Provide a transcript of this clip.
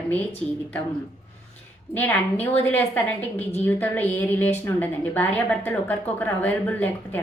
జీవితం. నేను అన్నీ వదిలేస్తానంటే ఇంక ఈ జీవితంలో ఏ రిలేషన్ ఉండదండి. భార్యాభర్తలు ఒకరికొకరు అవైలబుల్ లేకపోతే.